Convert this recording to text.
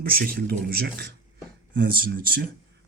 Bu şekilde olacak. Lens'in içi.